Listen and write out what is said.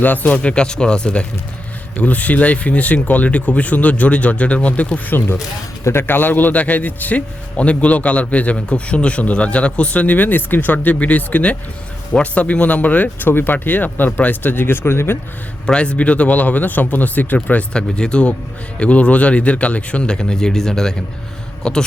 Glass ওয়ার্কের কাজ করা আছে দেখেন। এগুলো সেলাই ফিনিশিং কোয়ালিটি খুবই সুন্দর, জরি জর্জেটের মধ্যে খুব সুন্দর। তো এটা কালারগুলো দেখাই দিচ্ছি, অনেকগুলো কালার পেয়ে যাবেন খুব সুন্দর সুন্দর। আর যারা খুচরা নেবেন স্ক্রিনশট দিয়ে ভিডিও স্ক্রিনে হোয়াটসঅ্যাপ ইমো নাম্বারে ছবি পাঠিয়ে আপনার প্রাইসটা জিজ্ঞেস করে নেবেন। প্রাইস ভিডিওতে বলা হবে না, সম্পূর্ণ সিক্রেট প্রাইস থাকবে, যেহেতু এগুলো রোজার ঈদের কালেকশন। দেখেন এই যে ডিজাইনটা দেখেন কত।